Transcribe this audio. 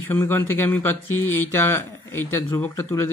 সমীকরণ থেকে আমি পাচ্ছি এইটা ধ্রুবকটা তুলে।